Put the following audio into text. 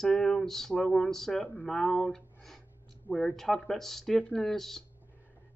Sound, slow onset, mild. We already talked about stiffness.